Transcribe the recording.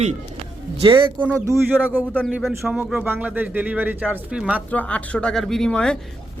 যে কোনো দুই জোড়া কবুতর নেবেন, সমগ্র বাংলাদেশ delivery charge free, মাত্র 800 টাকার বিনিময়ে।